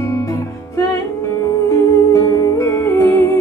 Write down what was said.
Féin.